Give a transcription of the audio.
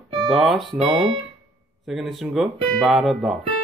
10 9, second स्ट्रिङको 12 10।